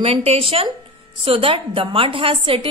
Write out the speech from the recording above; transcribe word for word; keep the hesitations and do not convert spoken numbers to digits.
Sedimentation, so that the mud has settled.